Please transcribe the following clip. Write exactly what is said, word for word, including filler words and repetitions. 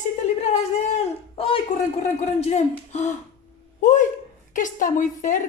Si te librarás de él. Ay, correm, correm, correm, girem. ¡Ah! Uy, que está muy cerca.